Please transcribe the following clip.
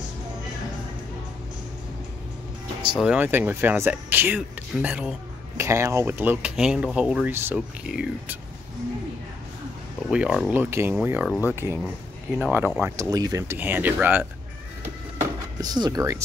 So the only thing we found is that cute metal cow with a little candle holder. He's so cute. But we are looking, we are looking. You know I don't like to leave empty-handed, right? This is a great